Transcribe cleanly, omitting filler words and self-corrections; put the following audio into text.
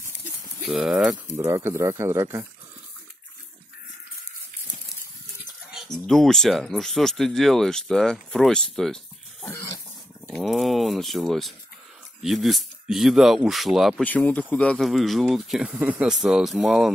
Так, драка, драка, драка. Дуся, ну что ж ты делаешь-то, а? Фрося, то есть. О, началось. Еда ушла почему-то куда-то в их желудке. Осталось мало.